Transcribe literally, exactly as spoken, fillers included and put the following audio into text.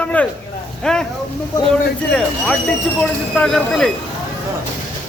നമ്മള് ഏ പൊളിച്ചില്ലേ, അടിച്ച് പൊളിച്ച് തകർത്തില്ലേ.